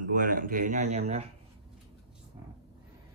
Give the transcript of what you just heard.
Đuôi này cũng thế nha anh em nhé.